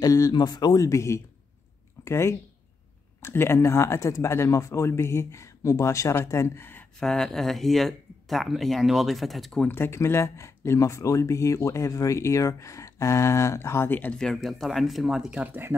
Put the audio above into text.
المفعول به، okay، لأنها أتت بعد المفعول به مباشرة، فهي يعني وظيفتها تكون تكملة للمفعول به. و every year هذه adverbial. طبعا مثل ما ذكرت إحنا.